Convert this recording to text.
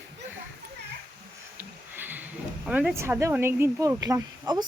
আমাদের ছাদে অনেক দিন পর উঠলাম অবশ্য।